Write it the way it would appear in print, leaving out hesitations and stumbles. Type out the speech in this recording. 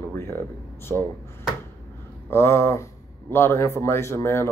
To rehab it. So, a lot of information, man.